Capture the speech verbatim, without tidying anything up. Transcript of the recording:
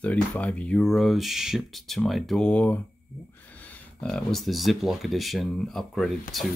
thirty-five euros shipped to my door. Uh, was the Ziploc edition upgraded to